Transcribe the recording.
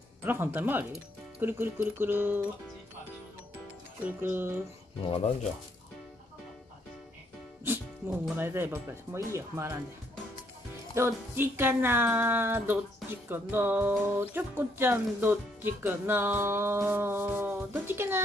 あら、反対回り？くるくるくるくる。くるくる。もうあらんじゃん。もうもらいたいばっかり。もういいよ、回らんで。どっちかな、どっちかな、チョコちゃんどっちかな、どっちかな。